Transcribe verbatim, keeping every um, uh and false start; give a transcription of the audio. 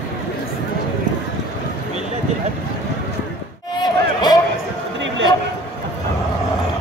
فيلا ديال هاد.